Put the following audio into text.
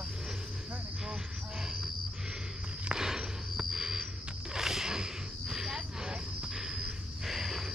Technical. That's right.